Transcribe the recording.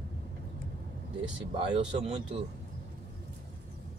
Desse bairro. Eu sou muito.